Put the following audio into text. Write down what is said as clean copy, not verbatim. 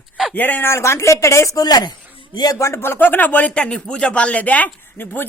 24 గంటలు ఎట్టాడు స్కూల్లోనే. ఏ గంట పులకోక నా బోలిస్తాను, నీ పూజ పడలేదే, నీ పూజ.